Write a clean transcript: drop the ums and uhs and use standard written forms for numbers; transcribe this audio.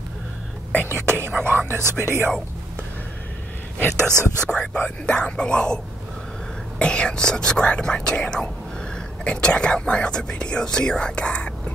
And you came along this video, hit the subscribe button down below and subscribe to my channel and check out my other videos here I got.